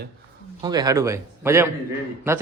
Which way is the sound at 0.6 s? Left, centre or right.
Centre.